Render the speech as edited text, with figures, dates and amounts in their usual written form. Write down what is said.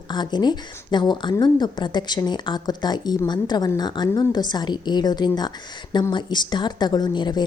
ಹಾಗೆಯೇ ನಾವು 11 ಪ್ರದಕ್ಷಿಣೆ ಹಾಕುತ್ತಾ ಈ ಮಂತ್ರವನ್ನು 11 ಸಾರಿ ಹೇಳೋದ್ರಿಂದ ನಮ್ಮ ಇಷ್ಟಾರ್ಥಗಳು ನೆರವೇರ್ತವೆ.